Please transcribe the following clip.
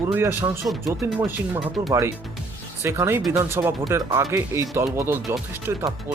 পুরুলিয়া সাংসদ জ্যোতির্ময় সিং মাহাতোর বাড়ি। সেখানেই বিধানসভা ভোটের আগে এই দলবদল যথেষ্টই তাৎপর্য।